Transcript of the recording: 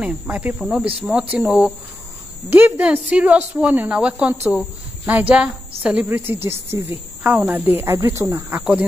My people, no be small thing o. Give them serious warning. Na welcome to Naija Celebrity Gist TV. How una dey? I greet una according.